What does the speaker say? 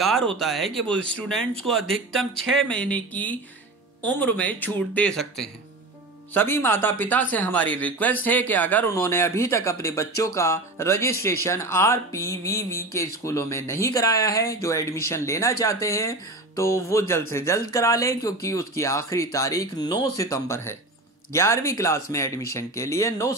होता है कि वो स्टूडेंट्स को अधिकतम 6 महीने की उम्र में छूट दे सकते हैं। सभी माता पिता से हमारी रिक्वेस्ट है कि अगर उन्होंने अभी तक अपने बच्चों का रजिस्ट्रेशन RPVV के स्कूलों में नहीं कराया है, जो एडमिशन लेना चाहते हैं, तो वो जल्द से जल्द करा लें, क्योंकि उसकी आखिरी तारीख 9 सितंबर है। 11वीं क्लास में एडमिशन के लिए 9।